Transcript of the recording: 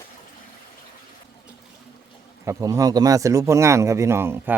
ครับผมเฮาก็มาสรุปผลงานครับพี่น้องพา